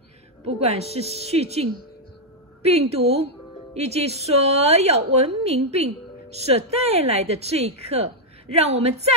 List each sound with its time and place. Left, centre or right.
0.6 s a woman's voice: centre